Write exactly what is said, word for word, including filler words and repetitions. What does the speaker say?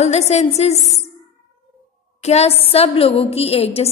The senses, क्या सब लोगों की एक जैसे?